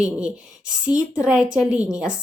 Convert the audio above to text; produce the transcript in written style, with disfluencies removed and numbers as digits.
Лінії. Сі третя лінія.